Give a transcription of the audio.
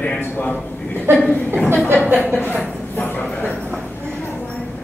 Dance club. Much, much better.